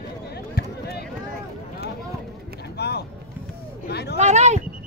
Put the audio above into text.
Vào đây.